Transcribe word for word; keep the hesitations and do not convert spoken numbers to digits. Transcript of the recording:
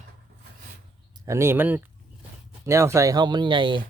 อันนี้มัน แนวใส่เฮามันใหญ่